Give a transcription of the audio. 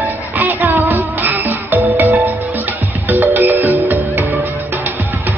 បេះដូង។